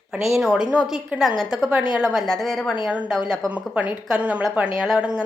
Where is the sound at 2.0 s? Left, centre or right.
Centre.